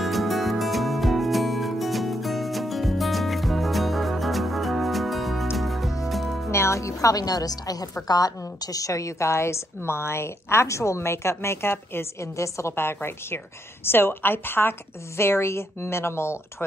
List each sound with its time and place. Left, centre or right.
0.0 s music: centre
6.5 s a woman's voice: left
12.7 s a woman's voice: left